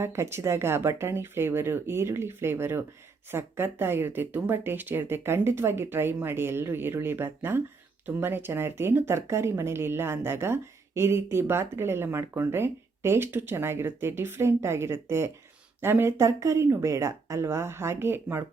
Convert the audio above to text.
ಕಚ್ಚಿದಾಗ ಬಟಾಣಿ ಫ್ಲೇವರು, ಈರುಳ್ಳಿ ಫ್ಲೇವರು ಸಖತ್ತಾಗಿರುತ್ತೆ, ತುಂಬ ಟೇಸ್ಟಿ ಇರುತ್ತೆ. ಖಂಡಿತವಾಗಿ ಟ್ರೈ ಮಾಡಿ ಎಲ್ಲರೂ ಈರುಳ್ಳಿ ಬಾತ್ನ, ತುಂಬಾ ಚೆನ್ನಾಗಿರುತ್ತೆ. ಏನು ತರಕಾರಿ ಮನೇಲಿ ಇಲ್ಲ ಅಂದಾಗ ಈ ರೀತಿ ಬಾತ್ಗಳೆಲ್ಲ ಮಾಡಿಕೊಂಡ್ರೆ ಟೇಸ್ಟು ಚೆನ್ನಾಗಿರುತ್ತೆ, ಡಿಫ್ರೆಂಟ್ ಆಗಿರುತ್ತೆ. ಆಮೇಲೆ ತರಕಾರಿನೂ ಬೇಡ ಅಲ್ವಾ, ಹಾಗೆ.